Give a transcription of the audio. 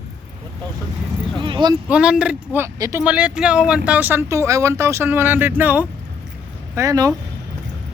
1,000 cc na. 100, ito maliit nga oh, 1,002, ay 1,100 na oh. Ayan oh.